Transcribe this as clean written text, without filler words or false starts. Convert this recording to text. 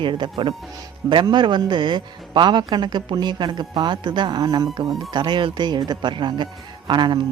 எழுதப்படும். பிரம்மர் வந்து பாவக்கணக்கு புண்ணிய கணக்கு பார்த்து தான் நமக்கு வந்து தலையெழுத்தே எழுதப்படுறாங்க. ஆனால் நம்ம